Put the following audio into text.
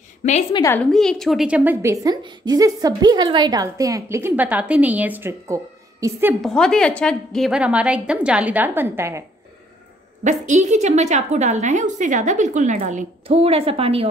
मैं इसमें डालूंगी एक छोटी चम्मच बेसन, जिसे सभी हलवाई डालते हैं लेकिन बताते नहीं है इस ट्रिक को। इससे बहुत ही अच्छा घेवर हमारा एकदम जालीदार बनता है। बस एक ही चम्मच आपको डालना है, उससे ज्यादा बिल्कुल ना डालें। थोड़ा सा पानी।